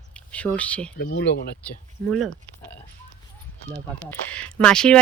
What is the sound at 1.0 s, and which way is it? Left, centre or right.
Speech, left.